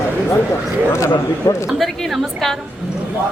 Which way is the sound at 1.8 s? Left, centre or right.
Centre.